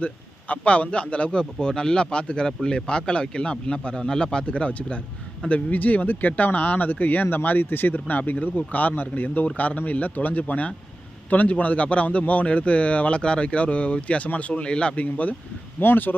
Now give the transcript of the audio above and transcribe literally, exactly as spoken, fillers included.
அப்பா வந்து அந்த அளவுக்கு இப்போ நல்லா பார்த்துக்கிற பிள்ளைய பார்க்கல வைக்கலாம் அப்படின்னா பரவாயில்ல, நல்லா பார்த்துக்கிற வச்சுக்கிறாரு. அந்த விஜய் வந்து கெட்டவன் ஆனதுக்கு ஏன் இந்த மாதிரி திசை திருப்பினேன் அப்படிங்கிறதுக்கு ஒரு காரணம் இருக்குது. எந்த ஒரு காரணமே இல்லை. தொலைஞ்சு போனேன். தொலைஞ்சு போனதுக்கப்புறம் வந்து மோகன் எடுத்து வளர்க்குறாரு வைக்கிறார், ஒரு வித்தியாசமான சூழ்நிலை இல்லை. அப்படிங்கும்போது மோகன் சொல்கிற.